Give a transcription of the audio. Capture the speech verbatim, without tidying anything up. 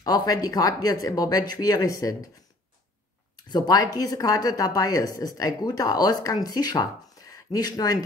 Auch wenn die Karten jetzt im Moment schwierig sind. Sobald diese Karte dabei ist, ist ein guter Ausgang sicher. Nicht nur in